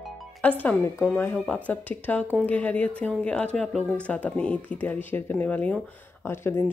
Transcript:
अस्सलाम वालेकुम, I hope आप सब ठीक ठाक होंगे, खैरियत से होंगे। आज मैं आप लोगों के साथ अपनी ईद की तैयारी शेयर करने वाली हूँ। आज का दिन।